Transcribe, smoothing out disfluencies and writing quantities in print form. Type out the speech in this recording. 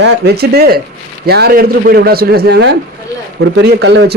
வச்சுட்டு யாரும் எடுத்துகிட்டு போயிடக்கூடாது சொல்லி என்ன செஞ்சாங்க, ஒரு பெரிய கல்லை வச்சு.